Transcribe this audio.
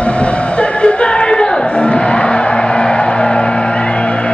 Thank you very much.